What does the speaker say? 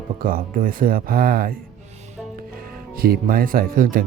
ประกอบด้วยเสื้อผ้า หีบไม้ใส่เครื่องแต่ง